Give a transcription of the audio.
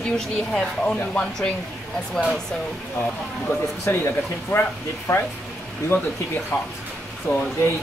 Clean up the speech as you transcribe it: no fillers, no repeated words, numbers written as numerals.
Usually have only one drink as well, so. Because especially like a tempura, deep fried, we want to keep it hot. So they